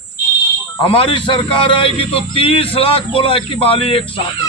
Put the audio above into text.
हमारी सरकार आएगी तो 30 लाख बोला है कि बहाली एक साथ।